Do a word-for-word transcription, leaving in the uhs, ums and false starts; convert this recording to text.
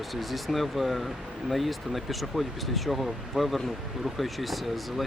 Здійснив е, наїзд на пішоходів, після чого вивернув, рухаючись з.